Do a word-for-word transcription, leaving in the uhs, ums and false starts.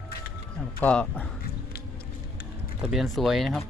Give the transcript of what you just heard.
ครับก็ ทะเบียนสวยนะครับ